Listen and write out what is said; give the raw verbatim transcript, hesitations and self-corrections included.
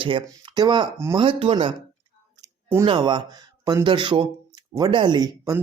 છે. તેવા મહત્ત્વના ઉનાવા પંદરસો, વડાલી.